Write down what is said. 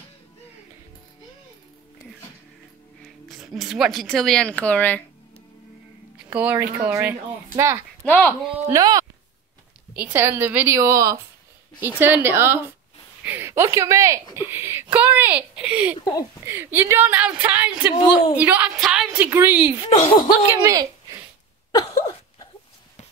Just watch it till the end, Corey. Corey. Nah, no, no. He turned the video off. He turned it off. Look at me. Corey! You don't have time to you don't have time to grieve. No. Look at me.